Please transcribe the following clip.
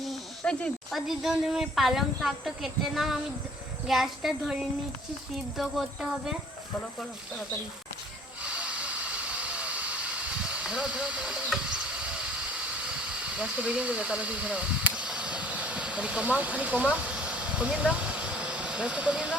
ও দিদুন, তুমি পালং শাকটা কেটে নাও, আমি গ্যাসটা ধরে নিচ্ছি, সিদ্ধ করতে হবে। করো করো তাড়াতাড়ি, ধরো ধরো তাড়াতাড়ি, গ্যাসটা বেরিয়ে যাবে, তাড়াতাড়ি ধরো। খালি কমাও, খালি কমাও, কমিয়ে দাও গ্যাসটা, কমিয়ে দাও।